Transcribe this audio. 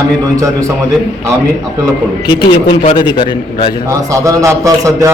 आम्ही 2-4 दिवसामध्ये आम्ही आपल्याला कळू. किती एकूण पदाधिकारी राजीनामा? साधारण आता सध्या.